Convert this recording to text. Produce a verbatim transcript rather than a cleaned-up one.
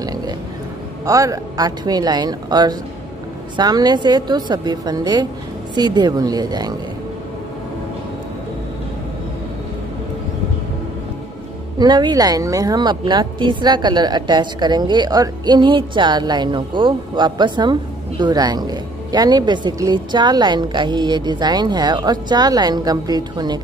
लेंगे और आठवीं लाइन और सामने से तो सभी फंदे सीधे बुन लिए जाएंगे। नवी लाइन में हम अपना तीसरा कलर अटैच करेंगे और इन्हीं चार लाइनों को वापस हम दोहराएंगे। यानी बेसिकली चार लाइन का ही ये डिज़ाइन है और चार लाइन कंप्लीट होने।